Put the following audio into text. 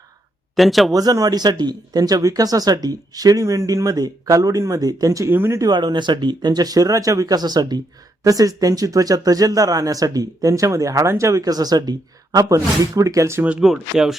त्यांच्या वजनवाढीसाठी, त्यांच्या विकासासाठी, शेळी मेंढींमध्ये, कालवडींमध्ये त्यांची इम्युनिटी वाढवण्यासाठी, त्यांच्या शरीराच्या विकासासाठी, तसेच त्यांची त्वचा तजेलदार राहण्यासाठी, त्यांच्यामध्ये हाडांच्या विकासासाठी आपण लिक्विड कॅल्शियमस गोल्ड या औषध.